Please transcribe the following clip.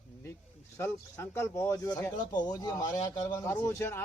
સંકલ્પ હોવો જોઈએ કે સંકલ્પ હોવો જોઈએ, મારે આ કરવાનું કરવું છે. અને.